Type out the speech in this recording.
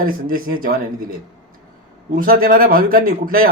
संजय सिंह चव्हाण यांनी दिले आहेत. उरुसात येणाऱ्या भाविकांनी कुठल्याही